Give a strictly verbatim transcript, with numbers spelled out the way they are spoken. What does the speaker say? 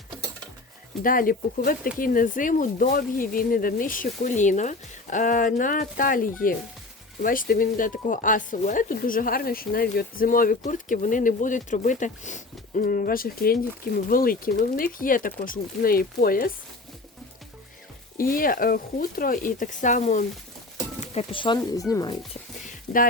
Далі пуховик такий на зиму, довгий, він іде нижче коліна, е, на талії. Бачите, він йде такого А-силуету, дуже гарно, що навіть от зимові куртки вони не будуть робити ваших клієнтів такими великими. В них є також в неї пояс і хутро, і так само капюшон знімається. Далі.